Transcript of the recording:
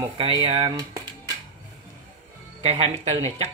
Một cây cây 24 này chắc.